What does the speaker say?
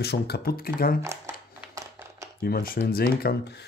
Schon kaputt gegangen, wie man schön sehen kann.